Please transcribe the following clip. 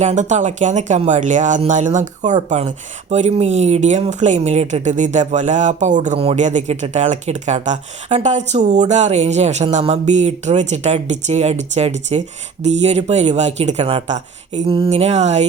അല്ലാണ്ട് തിളയ്ക്കാൻ നിൽക്കാൻ പാടില്ല, എന്നാലും നമുക്ക് കുഴപ്പമാണ്. അപ്പോൾ ഒരു മീഡിയം ഫ്ലെയിമിലിട്ടിട്ട് ഇത് ഇതേപോലെ ആ പൗഡറും കൂടി അതൊക്കെ ഇട്ടിട്ട് ഇളക്കി എടുക്കാം കേട്ടോ. എന്നിട്ട് ആ ചൂടാറിയതിന് ശേഷം നമ്മൾ ബീറ്റർ വെച്ചിട്ട് അടിച്ച് അടിച്ച് അടിച്ച് ഇത് ഈ ഒരു പരുവാക്കി എടുക്കണം കേട്ടോ. ഇങ്ങനെ ആയി.